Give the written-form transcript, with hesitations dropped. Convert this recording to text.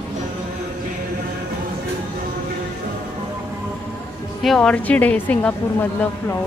हे orchid आहे सिंगापूरमधलं flower.